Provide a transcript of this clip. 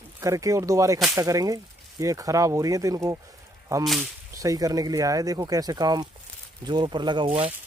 करके और दोबारा इकट्ठा करेंगे। ये ख़राब हो रही है तो इनको हम सही करने के लिए आए। देखो कैसे काम जोरों पर लगा हुआ है।